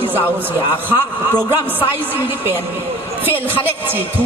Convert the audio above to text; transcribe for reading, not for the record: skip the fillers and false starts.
Zau zia kha program sizing di pen fail kha leh chi thu.